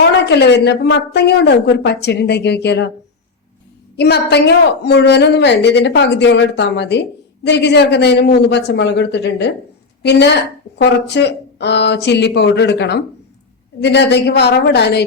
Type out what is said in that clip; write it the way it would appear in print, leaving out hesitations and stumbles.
ഓണൊക്കെയല്ലേ വരുന്നത്, അപ്പൊ മത്തങ്ങ കൊണ്ട് നമുക്കൊരു പച്ചടി ഉണ്ടാക്കി നോക്കിയാലോ. ഈ മത്തങ്ങ മുഴുവനൊന്നും വേണ്ട, ഇതിന്റെ പകുതിയോളം എടുത്താൽ മതി. ഇതിലേക്ക് ചേർക്കുന്നതിന് 3 പച്ചമുളക് എടുത്തിട്ടുണ്ട്. പിന്നെ കുറച്ച് ചില്ലി പൗഡർ എടുക്കണം. ഇതിന്റെ അകത്തേക്ക് വറവിടാനായിട്ട്.